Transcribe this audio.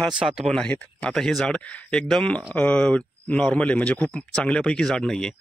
6, 7 पण आहेत. आता हे झाड एकदम नॉर्मल आहे, म्हणजे खूप चांगल्यापैकी झाड नाही आहे.